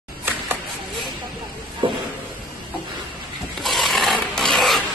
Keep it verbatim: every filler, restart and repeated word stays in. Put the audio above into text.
(no speech)